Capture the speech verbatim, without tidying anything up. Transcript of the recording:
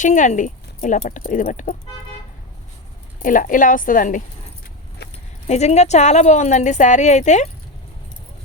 అండి. ఇలా పట్టుకో, ఇది పట్టుకో. ఇలా ఇలా వస్తుందండి. నిజంగా చాలా బాగుందండి శారీ అయితే.